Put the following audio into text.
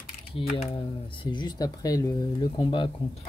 C'est juste après le combat contre.